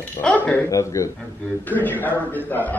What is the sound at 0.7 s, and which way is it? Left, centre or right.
Speech, left.